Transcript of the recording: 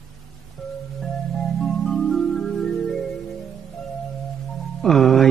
อา